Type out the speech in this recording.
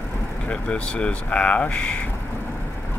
Okay, this is ash.